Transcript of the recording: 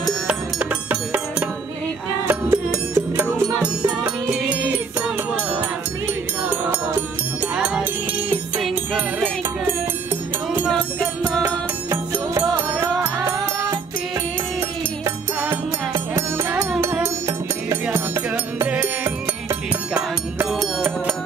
Jerone kangen rumangsa isun welas rika kari sing kereken rungokno swara ati angan-angan. Liwat gendeng iki kanggo.